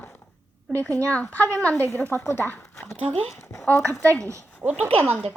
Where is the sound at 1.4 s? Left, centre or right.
Left.